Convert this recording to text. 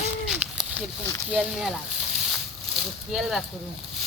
কিরকম খেয়াল মেলা একটু খেয়াল বা করুন।